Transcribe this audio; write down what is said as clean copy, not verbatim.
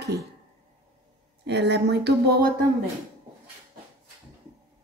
Aqui. Ela é muito boa também.